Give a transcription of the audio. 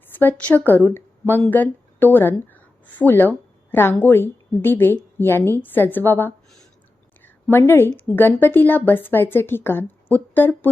स्वच्छ करून मंगल तोरण, फुलं, रांगोळी, दिवे यांनी सजवावा. मंडळी, गणपतीला बसवायचं ठिकाण उत्तर.